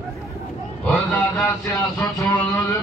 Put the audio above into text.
O'zada siyosat chovandozlar.